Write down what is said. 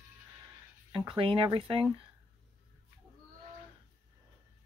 and clean everything.